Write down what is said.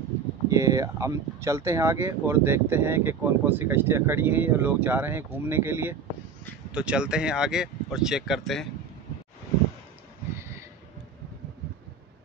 ये हम चलते हैं आगे और देखते हैं कि कौन कौन सी कश्तियाँ खड़ी हैं और लोग जा रहे हैं घूमने के लिए। तो चलते हैं आगे और चेक करते हैं।